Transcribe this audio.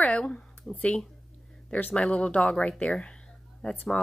And see, there's my little dog right there. That's my.